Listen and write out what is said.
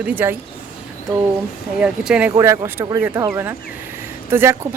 যদি যাই তো এই আর কি, ট্রেনে করে আর কষ্ট করে যেতে হবে না। তো যাক, খুব।